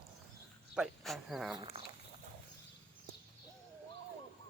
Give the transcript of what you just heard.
เตะตาหาม